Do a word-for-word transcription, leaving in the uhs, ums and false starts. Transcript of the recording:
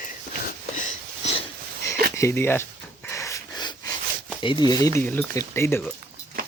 এইদিকে আর এইদিকে এইদিকে লোক, এই দেখো।